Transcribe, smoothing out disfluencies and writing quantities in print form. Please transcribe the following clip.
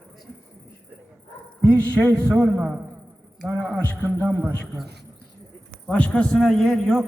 Bir şey sorma bana aşkından başka. Başkasına yer yok.